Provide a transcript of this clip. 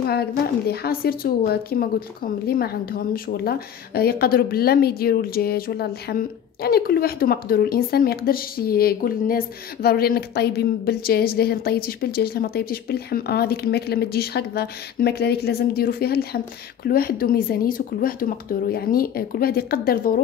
هكذا مليحة، surtout كيما قلت لكم اللي ما عندهمش ولا يقدروا بلا ما يديروا الدجاج ولا اللحم، يعني كل واحد ومقدوره. الإنسان ما يقدرش يقول للناس ضروري انك طيبي بالدجاج، ليه ما طيبتيش بالدجاج، ليه ما طيبتيش باللحم، هذيك الماكلة ما تجيش هكذا، الماكلة هذيك لازم ديروا فيها اللحم. كل واحد وميزانيته، كل واحد ومقدوره، يعني كل واحد يقدر ظروف.